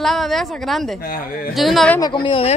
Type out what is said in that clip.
De esa grande. Yo de una vez me he comido de